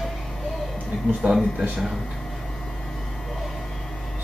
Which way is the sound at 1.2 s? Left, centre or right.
Right.